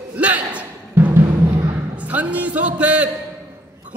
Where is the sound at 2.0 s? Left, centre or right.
Centre.